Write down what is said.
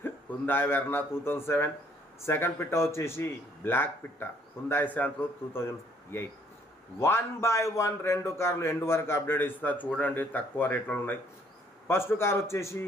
Hyundai Verna 2007. Second పిట్ట వచ్చేసి black పిట్ట, Hyundai Santro 2008. One by one రెండు కార్లు ఎండ్ వరకు అప్డేట్ ఇస్తా చూడండి, తక్కువ రేట్లో ఉన్నాయి. ఫస్ట్ కార్ వచ్చేసి.